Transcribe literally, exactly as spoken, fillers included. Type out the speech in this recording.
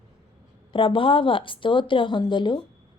ಪ್ರಭಾವ ಸ್ತೋತ್ರ ಹೊಂದಲು.